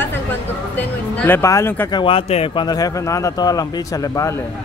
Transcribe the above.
Cuando usted no está. Les vale un cacahuate cuando el jefe no anda todas las bichas, les vale.